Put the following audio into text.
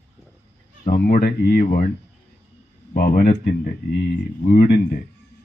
നമ്മുടെ ഈ ഭവനത്തിന്റെ, ഈ വീടിന്റെ.